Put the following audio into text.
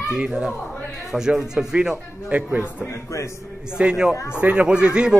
Fagiolo Zolfino è questo. È questo. Il segno positivo.